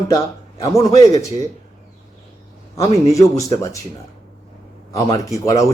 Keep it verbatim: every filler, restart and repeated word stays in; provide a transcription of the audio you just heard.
এমন হয়ে গেছে, আমি নিজেও বুঝতে পারছি না আমার কি করা।